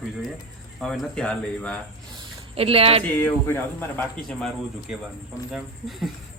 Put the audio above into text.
જોઈએ, હવે નથી હાલે એવા. એટલે આ પછી એવું કરીને આવશે, મારે બાકી છે મારું ઓછું કહેવાનું, સમજાણ?